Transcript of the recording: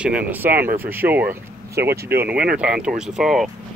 In the summer for sure. So what you do in the wintertime towards the fall,